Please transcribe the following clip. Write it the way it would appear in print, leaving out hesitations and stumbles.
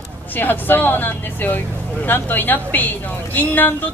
新発売。そうなんですよ。なんとイナッピーの銀杏。